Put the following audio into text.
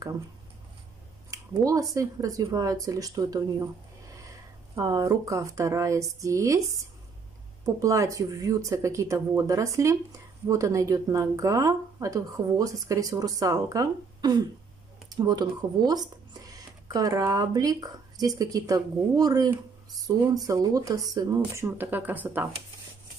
Волосы развиваются или что это у нее? Рука вторая здесь. По платью вьются какие-то водоросли. Вот она идет нога, а тут хвост, скорее всего, русалка. Вот он хвост, кораблик. Здесь какие-то горы, солнце, лотосы. Ну, в общем, вот такая красота.